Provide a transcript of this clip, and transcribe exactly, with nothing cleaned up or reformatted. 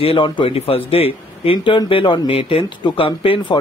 Jail on twenty-first day, intern bail on May tenth to campaign for.